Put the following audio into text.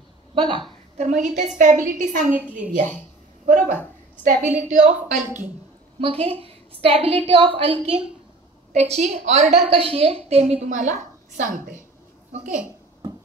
बघा, तर मग इथे स्टॅबिलिटी सांगितलेली आहे, बरोबर? Stability of alkene. Mug hey stability of alkene, त्याची ऑर्डर कशी आहे ते मी तुम्हाला सांगते. ओके.